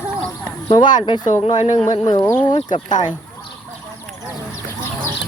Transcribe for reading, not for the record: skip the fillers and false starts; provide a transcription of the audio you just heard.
เมื่อวานไปโศกหน่อยหนึงเมื่อมือโอ้ยเกือบตาย